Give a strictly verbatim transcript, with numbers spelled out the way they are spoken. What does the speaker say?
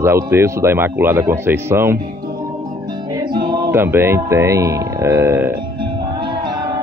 O terço da Imaculada Conceição também tem é,